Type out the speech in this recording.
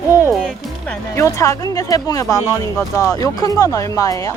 오, 네, 종류 많아요. 요 작은 게 세 봉에 10,000원인 거죠? 요 큰 건 얼마예요?